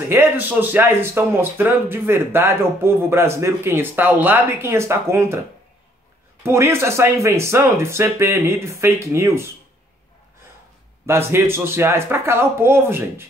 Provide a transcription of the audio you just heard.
Redes sociais estão mostrando de verdade ao povo brasileiro quem está ao lado e quem está contra. Por isso essa invenção de CPMI, de fake news, das redes sociais, para calar o povo, gente.